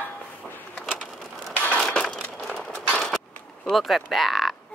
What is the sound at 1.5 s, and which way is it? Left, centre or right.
Crushing, left.